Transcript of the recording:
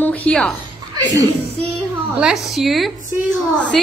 Here. Seahorse. Bless you. Seahorse.